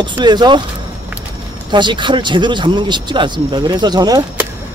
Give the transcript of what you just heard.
역수에서 다시 칼을 제대로 잡는 게 쉽지가 않습니다. 그래서 저는